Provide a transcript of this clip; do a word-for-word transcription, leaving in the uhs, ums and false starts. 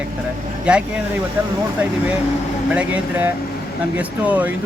ಆಗ್ತಾರೆ. ಯಾಕೆ ಅಂದರೆ ಇವತ್ತೆಲ್ಲ ನೋಡ್ತಾ ಇದ್ದೀವಿ, ಬೆಳಗ್ಗೆ ಎದ್ದರೆ ನಮ್ಗೆ ಎಷ್ಟು ಹಿಂದೂ.